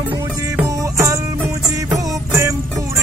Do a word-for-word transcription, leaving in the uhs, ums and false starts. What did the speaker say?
মুজিবু আল মুজিবু প্রেমপুরে।